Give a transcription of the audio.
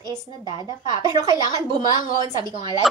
Is nadadapa. Pero kailangan bumangon. Sabi ko nga lagi.